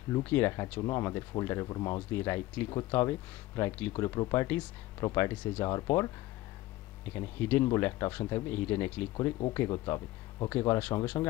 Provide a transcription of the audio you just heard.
লুকিয়ে রাখার জন্য আমাদের ফোল্ডারের উপর মাউস দিয়ে রাইট ক্লিক করতে হবে। রাইট ক্লিক করে প্রপার্টিসে যাওয়ার পর এখানে হিডেন বলে একটা অপশন থাকবে, হিডেনে ক্লিক করে ওকে করতে হবে। ওকে করার সঙ্গে সঙ্গে।